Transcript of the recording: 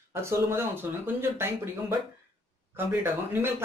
அது சொல்லும் போதே உங்களுக்கு சொல்லுவேன், கொஞ்சம் டைம் பிடிக்கும், பட் கம்ப்ளீட் ஆகும். இனிமேல்.